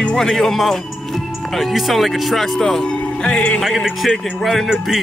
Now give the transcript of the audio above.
You running your mouth. You sound like a track star. Hey. I get the kicking right in the beat.